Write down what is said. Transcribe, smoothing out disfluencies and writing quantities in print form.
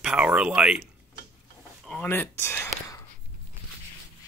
Power light on it.